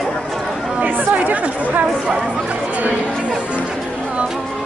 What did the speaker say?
It's so different to the Paris one.